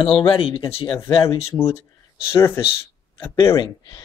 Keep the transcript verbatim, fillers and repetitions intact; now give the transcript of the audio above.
And already we can see a very smooth surface appearing.